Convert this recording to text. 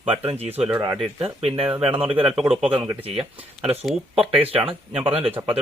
ബട്ടറും ചീസും എല്ലാം കൂടെ ആഡിയിട്ട് പിന്നെ വേണമെന്നുണ്ടെങ്കിൽ അല്പം കൂടെ ഉപ്പൊക്കെ നമുക്കിട്ട് ചെയ്യാം. നല്ല സൂപ്പർ ടേസ്റ്റാണ്. ഞാൻ പറഞ്ഞല്ലോ, ചപ്പാത്തി.